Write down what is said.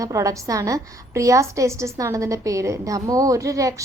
Products ആണ്. Priya's tastes എന്നാണ് ഇതിന്റെ പേര്. എന്റെ അമ്മോ, ഒരു രക്ഷ.